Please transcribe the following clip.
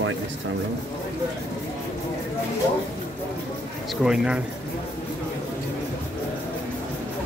White this time round. It's going now.